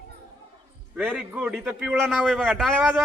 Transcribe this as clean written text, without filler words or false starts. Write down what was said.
Very good. इथं पिवळा नाव आहे बघा, टाळ्या वाजवा.